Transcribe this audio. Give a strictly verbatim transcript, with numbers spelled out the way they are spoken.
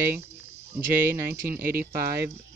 J nineteen eighty-five.